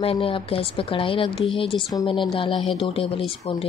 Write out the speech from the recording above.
मैंने अब गैस पे कढ़ाई रख दी है, जिसमें मैंने डाला है 2 टेबल स्पून।